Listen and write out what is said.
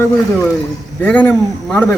ಇದು ಬೇಗನೆ ಮಾಡಬೇಕು.